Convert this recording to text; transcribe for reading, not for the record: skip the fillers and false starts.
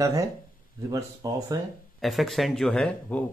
है, reverse of है, FX and जो है वो।